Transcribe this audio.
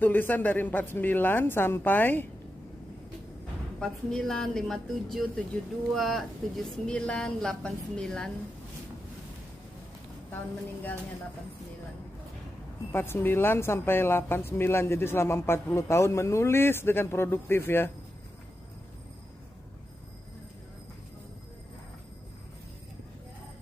Tulisan dari 49 sampai 49, 57, 72, 79, 89. Tahun meninggalnya 89. 49 sampai 89. Jadi selama 40 tahun menulis dengan produktif ya.